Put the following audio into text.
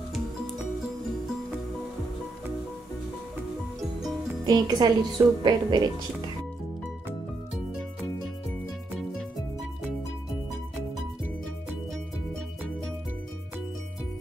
Tiene que salir súper derechita.